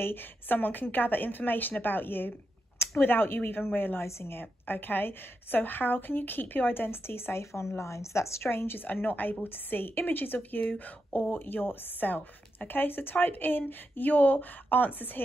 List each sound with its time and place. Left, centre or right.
0.0 s a woman's voice: left
4.0 s a woman's voice: left
4.4 s a woman's voice: left
8.5 s a woman's voice: left